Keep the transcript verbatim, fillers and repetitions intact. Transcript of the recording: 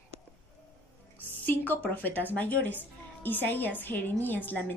Cinco profetas mayores: Isaías, Jeremías, Lamentaciones.